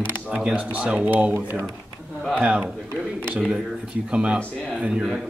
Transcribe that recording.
against the cell wall with your paddle, so that if you come out and you're